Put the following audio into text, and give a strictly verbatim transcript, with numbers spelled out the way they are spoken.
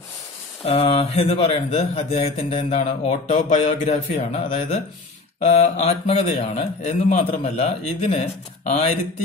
എന്ന് പറയുന്നത് അദ്ദേഹത്തിന്റെ എന്താണ് ഓട്ടോബയോഗ്രാഫിയാണ്, അതായത് ആത്മകഥയാണ്. എന്ന് മാത്രമല്ല ഇതിന് ആയിരത്തി